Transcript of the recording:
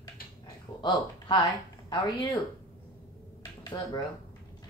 Alright, cool. Oh, hi. How are you? What's up, bro?